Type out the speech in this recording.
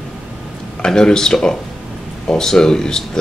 I noticed also used